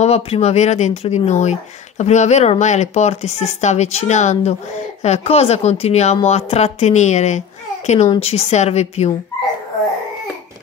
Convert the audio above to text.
Primavera dentro di noi. La primavera ormai alle porte, si sta avvicinando. Cosa continuiamo a trattenere che non ci serve più?